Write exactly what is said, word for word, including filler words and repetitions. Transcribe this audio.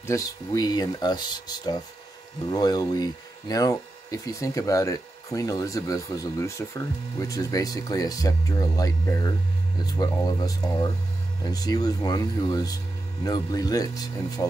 This we and us stuff, the royal we. Now, if you think about it, Queen Elizabeth was a Lucifer, which is basically a scepter, a light bearer. That's what all of us are. And she was one who was nobly lit and followed.